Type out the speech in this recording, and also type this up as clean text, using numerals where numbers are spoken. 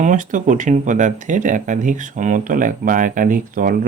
সমস্ত কঠিন পদার্থের একাধিক সমতল বা একাধিক তল।